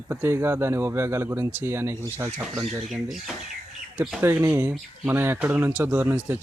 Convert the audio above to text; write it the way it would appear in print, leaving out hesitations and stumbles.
తిప్పతీగ దాని ఉపయోగాల గురించి అనేక విషయాలు చెప్పడం జరిగింది. తిప్పతీగని మనం ఎక్కడి నుంచో దూరం నుంచి.